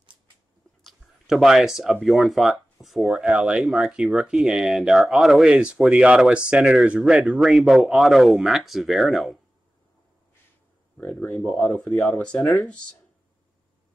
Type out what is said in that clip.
Tobias Bjornfot for LA, marquee rookie. And our auto is for the Ottawa Senators, Red Rainbow Auto, Max Verno. Red Rainbow Auto for the Ottawa Senators.